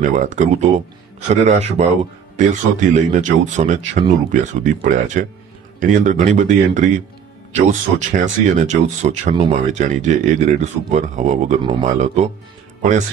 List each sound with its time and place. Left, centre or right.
0.0 s speech: right